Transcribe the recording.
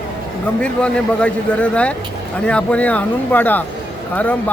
गंभीरपणे बघायची गरज आहे आणि आपण हे आणून पाडा, कारण.